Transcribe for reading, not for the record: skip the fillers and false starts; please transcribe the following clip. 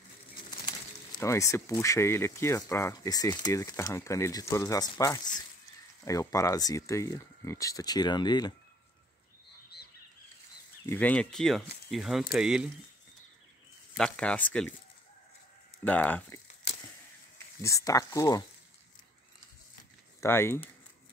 Então aí você puxa ele aqui, ó, pra ter certeza que tá arrancando ele de todas as partes. Aí ó, o parasita aí, ó, a gente tá tirando ele. E vem aqui, ó, e arranca ele da casca ali, da árvore. Destacou, tá aí.